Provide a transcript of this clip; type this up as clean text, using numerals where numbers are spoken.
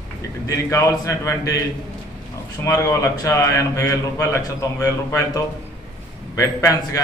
దీనికి కావాల్సినటువంటి సుమారుగా 1,80,000 రూపాయలు, 1,90,000 రూపాయలతో బెడ్ ప్యాన్స్.